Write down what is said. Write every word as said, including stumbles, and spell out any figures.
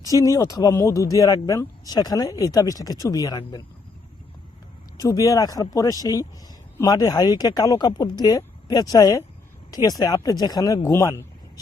চিনি অথবা মধু দিয়ে রাখবেন, সেখানে এই তাবিজটাকে চুবিয়ে রাখবেন। চুবিয়ে রাখার পরে সেই মাটির হাঁড়িকে কালো কাপড় দিয়ে পেঁচায়ে, ঠিক আছে, আপনি যেখানে ঘুমান।